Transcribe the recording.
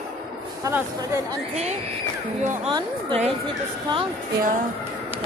خلاص، بعدين انت you on، بعدين في discount. Yeah.